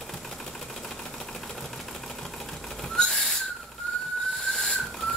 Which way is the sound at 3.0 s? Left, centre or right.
Centre.